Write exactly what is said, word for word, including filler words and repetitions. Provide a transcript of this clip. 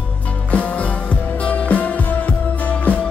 (no speech)